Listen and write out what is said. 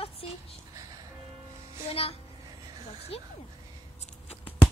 Tuna.